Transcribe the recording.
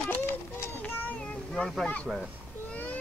You want a bracelet?